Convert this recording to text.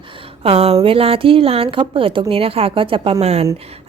เวลาที่ร้านเขาเปิดตรงนี้นะคะ ก็จะประมาณ